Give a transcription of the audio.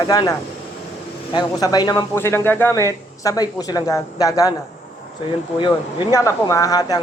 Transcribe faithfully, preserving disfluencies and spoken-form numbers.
Gagana. Kaya kung sabay naman po silang gagamit, sabay po silang gagana. So yun po yun. Yun nga lang po, mahahati ang